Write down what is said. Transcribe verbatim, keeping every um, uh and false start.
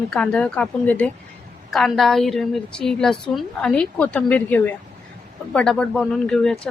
मी कांदा कापून घेते. कांदा, हिरवी मिरची, लसूण आणि कोथिंबीर घेऊया. पटापट बनवून घेऊया. चला.